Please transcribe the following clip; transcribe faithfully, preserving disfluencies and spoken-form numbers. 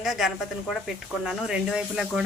గణపతిని కూడా పెట్టుకున్నాను. రెండు వైపులా కూడా.